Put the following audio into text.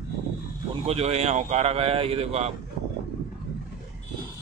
उनको जो है यहाँ उतारा गया है। ये देखो आप।